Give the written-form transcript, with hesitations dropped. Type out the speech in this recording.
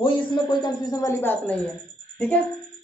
कोई इसमें कोई कंफ्यूजन वाली बात नहीं है, ठीक है।